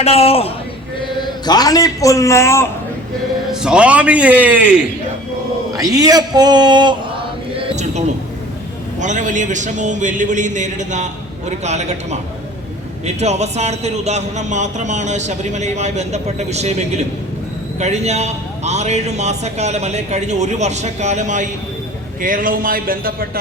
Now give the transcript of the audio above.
കാണിപ്പൊന്ന് സ്വാമിയേ അയ്യപ്പോ. സംബന്ധിച്ചിടത്തോളം വളരെ വലിയ വിഷമവും വെല്ലുവിളിയും നേരിടുന്ന ഒരു കാലഘട്ടമാണ്. ഏറ്റവും അവസാനത്തെ ഒരു ഉദാഹരണം മാത്രമാണ് ശബരിമലയുമായി ബന്ധപ്പെട്ട വിഷയമെങ്കിലും കഴിഞ്ഞ 6-7 മാസക്കാലം, അല്ലെ കഴിഞ്ഞ ഒരു വർഷക്കാലമായി കേരളവുമായി ബന്ധപ്പെട്ട.